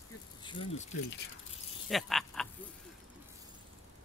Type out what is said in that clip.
Schönes Bild. Ja.